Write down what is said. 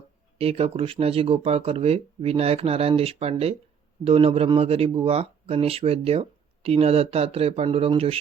1 Krishnaji Gopal Karve, Vinayak Narayan Deshpande. 2 Brahmagiri Buwa, Ganesh Vaidya. 3 Dattatray Pandurang Joshi.